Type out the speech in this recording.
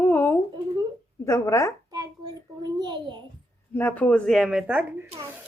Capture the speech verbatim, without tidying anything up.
Pół. Dobra. Tak, łyżką nie jest. Na pół zjemy, tak? Tak.